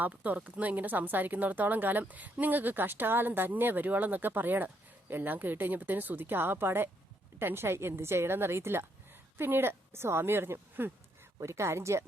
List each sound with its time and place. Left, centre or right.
0.0 s a woman's voice: right
11.3 s a woman's voice: right